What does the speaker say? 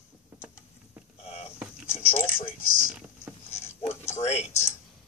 KontrolFreeks work great.